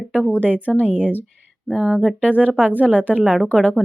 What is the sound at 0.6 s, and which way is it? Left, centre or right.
Speech, left.